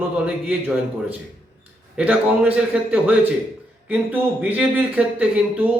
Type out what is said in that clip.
দলে গিয়ে জয়েন করেছে। এটা কংগ্রেসের ক্ষেত্রে হয়েছে, কিন্তু বিজেপির ক্ষেত্রে কিন্তু।